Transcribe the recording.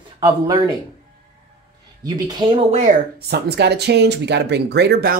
of learning. You became aware something's got to change. We got to bring greater balance.